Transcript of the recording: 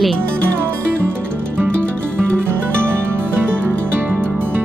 L.